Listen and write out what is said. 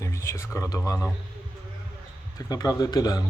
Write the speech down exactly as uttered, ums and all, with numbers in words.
Widzicie, skorodowaną. Tak naprawdę tyle.